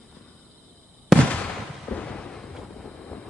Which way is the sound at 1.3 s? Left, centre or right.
Left.